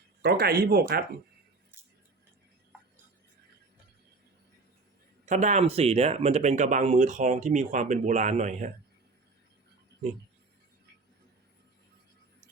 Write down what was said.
กอไก่26ครับ ถ้าด้ามสีเนี้ยมันจะเป็นกระบังมือทองที่มีความเป็นโบราณหน่อยฮะ นี่